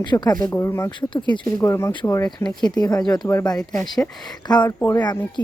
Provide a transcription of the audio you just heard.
খাবে, গরুর মাংস। তো খিচুড়ি গরুর মাংস ওর এখানে খেতেই হয় যতবার বাড়িতে আসে। খাওয়ার পরে আমি কি